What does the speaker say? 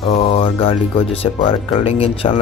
और गाड़ी को जैसे पार्क कर लेंगे इंशाल्लाह।